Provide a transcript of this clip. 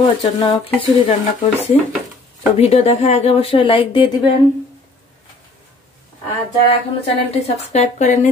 ওর জন্য খিচুড়ি রান্না করছি। তো ভিডিও দেখার আগে অবশ্যই লাইক দিয়ে দিবেন, আর যারা এখনো চ্যানেলটি সাবস্ক্রাইব করেননি।